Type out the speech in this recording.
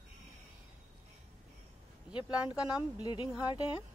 ये प्लांट का नाम ब्लीडिंग हार्ट है।